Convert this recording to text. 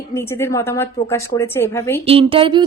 নিজেদের মতামত প্রকাশ করেছে এভাবেই। ইন্টারভিউ।